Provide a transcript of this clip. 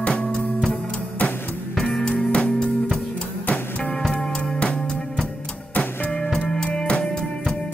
(no speech)